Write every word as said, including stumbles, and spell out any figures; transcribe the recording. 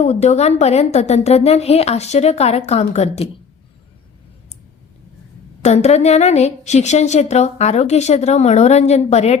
उद्योगांपर्यंत तंत्रज्ञान हे आश्चर्यकारक काम करते. तंत्रज्ञानाने शिक्षण क्षेत्र, आरोग्य क्षेत्र, मनोरंजन, पर्यटन.